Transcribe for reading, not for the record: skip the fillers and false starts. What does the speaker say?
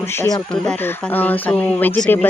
ಖುಷಿ ಆಪುಂಡು. So vegetable.